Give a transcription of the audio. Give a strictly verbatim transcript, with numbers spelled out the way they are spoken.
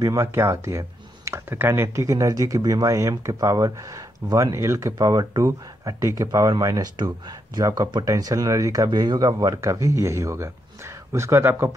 बीमा क्या होती है? तो काइनेटिक एनर्जी की बीमा एम के power one, L के पावर टू और टी के power minus two. जो आपका पोटेंशियल एनर्जी का भी यही होगा, वर्क का भी यही होगा। उसके बाद आपका।